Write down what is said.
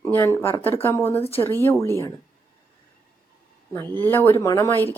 ഞാൻ വറുത്തെടുക്കാൻ പോകുന്നത് ചെറിയ ഉള്ളിയാണ്. നല്ല ഒരു മണമായിരിക്കും.